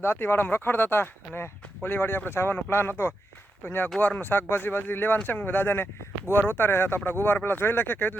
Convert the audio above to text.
દાંતીવાડામાં રખડતા હતા અને ઓલીવાડી આપણે જવાનો પ્લાન હતો, તો ત્યાં ગુવારનું શાકભાજી બાજી લેવાનું છે. દાદાને ગુવાર ઉતારે તો આપણે ગુવાર પેલા જોઈ લખે કેટલી.